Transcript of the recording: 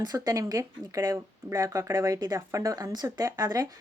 ಅನಿಸುತ್ತೆ ನಿಮಗೆ, ಈ ಕಡೆ ಬ್ಲ್ಯಾಕ್, ಆ ಕಡೆ ವೈಟ್ ಇದೆ, up and down ಅನಿಸುತ್ತೆ. ಆದರೆ.